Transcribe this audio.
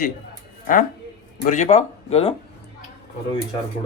हा, भुर्जी पाव गदू. करो विचार.